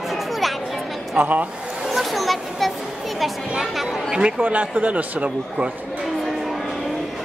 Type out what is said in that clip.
Furán néznek. Aha. Mosómert itt azt szívesen látnátok. És mikor láttad először a bukkot?